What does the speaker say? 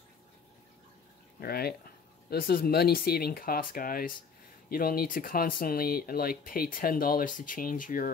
Alright, this is money saving cost, guys. You don't need to constantly like pay $10 to change your